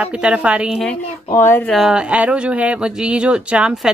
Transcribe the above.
आपकी तरफ आ रही हैं और एरो जो है ये जो चार्म।